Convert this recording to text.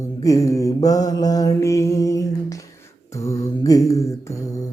தூங்கு பாலானி, தூங்கு.